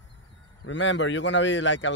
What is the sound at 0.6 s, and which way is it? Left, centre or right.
Speech, left.